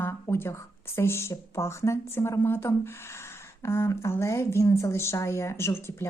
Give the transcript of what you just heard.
Одяг все ще пахне цим ароматом, але він залишає жовті плями.